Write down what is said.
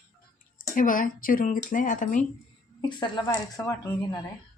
हे बघा, चिरून घेतलं आहे. आता मी मिक्सरला बारीकसं वाटून घेणार आहे.